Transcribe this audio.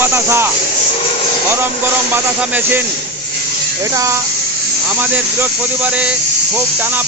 বাতাসা, গরম গরম বাতাসা মেশিন। এটা আমাদের বৃহস্পতিবারে খুব টানা।